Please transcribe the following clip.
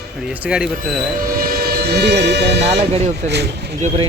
ನೋಡಿ ಎಷ್ಟು ಗಾಡಿ ಬರ್ತದವೆ. ಇಂಡಿ ಗಾಡಿ ಈ ಕಡೆ ನಾಲ್ಕು ಗಾಡಿ ಹೋಗ್ತದೆ ಇವಾಗ ವಿಜಯಪುರ.